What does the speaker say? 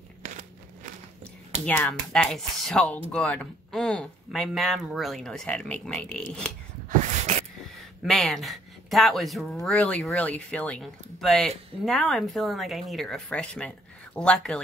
Yum, that is so good. My mom really knows how to make my day. Man, that was really, really filling. But now I'm feeling like I need a refreshment. Luckily,